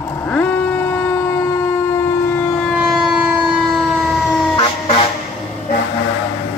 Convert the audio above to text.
(no speech)